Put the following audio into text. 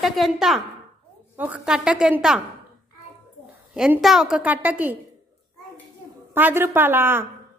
కట్టకెంత? ఒక కట్టకెంత? ఎంత ఒక కట్టకి? 10 రూపాయలా?